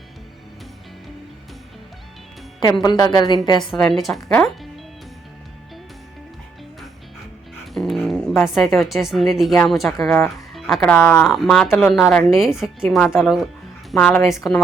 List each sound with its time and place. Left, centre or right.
2.8 s a woman's voice: centre
3.6 s speech: centre
7.7 s music: centre
9.0 s speech: centre